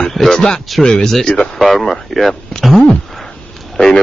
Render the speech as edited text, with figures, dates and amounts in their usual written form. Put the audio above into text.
It's that true, is it? He's a farmer, yeah. Oh. He